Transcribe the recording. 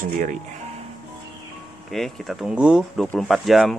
Sendiri. Oke, kita tunggu 24 jam.